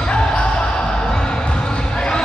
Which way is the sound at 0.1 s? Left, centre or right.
Left.